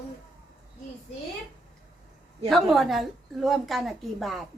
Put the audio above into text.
20 ทั้งหมดน่ะรวมกันน่ะกี่บาท